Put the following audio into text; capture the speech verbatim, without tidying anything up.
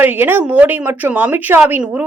என மோடி மற்றும் அமித்ஷாவின் உருவ.